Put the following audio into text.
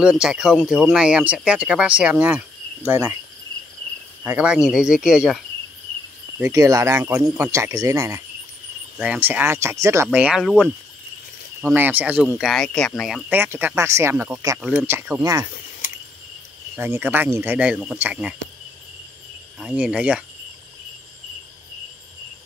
Lươn chạch không thì hôm nay em sẽ test cho các bác xem nha. Đây này. Đấy, các bác nhìn thấy dưới kia chưa? Dưới kia là đang có những con chạch ở dưới này này. Giờ em sẽ chạch rất là bé luôn. Hôm nay em sẽ dùng cái kẹp này em test cho các bác xem là có kẹp lươn chạch không nhá. Đây, như các bác nhìn thấy đây là một con chạch này. Đấy, nhìn thấy chưa?